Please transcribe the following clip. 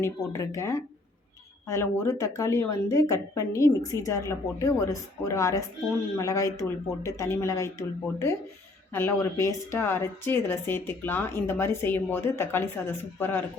போட்டிருக்கேன். அதில் ஒரு தக்காளியை வந்து கட் பண்ணி மிக்சி ஜாரில் போட்டு ஒரு அரை ஸ்பூன் மிளகாய்த்தூள் போட்டு, தனி மிளகாய்த்தூள் போட்டு நல்லா ஒரு பேஸ்ட்டாக அரைச்சி இதில் சேர்த்துக்கலாம். இந்த மாதிரி செய்யும்போது தக்காளி சாதம் சூப்பராக இருக்கும்.